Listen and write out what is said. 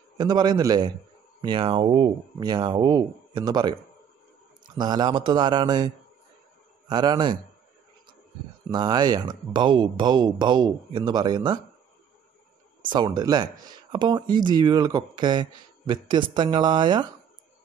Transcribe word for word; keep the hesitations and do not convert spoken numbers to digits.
എന്ന് പറയുന്നില്ലേ? മ്യാവൂ മ്യാവൂ എന്ന് പറയും. നാലാമത്തത് ആരാണ്? ആരാണ്? നായയാണ്. Bow bow bow എന്ന് പറയുന്ന സൗണ്ട് അല്ലേ? അപ്പോൾ ഈ ജീവികൾക്കൊക്കെ വ്യത്യസ്തങ്ങളായ